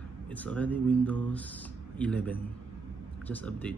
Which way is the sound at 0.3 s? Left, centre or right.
Centre.